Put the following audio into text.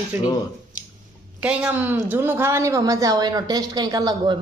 ખીચડી. કંઈક આમ જૂનું ખાવાની પણ મજા હોય, એનો ટેસ્ટ કંઈક અલગ હોય.